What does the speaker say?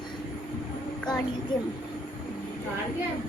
Card game. Card game.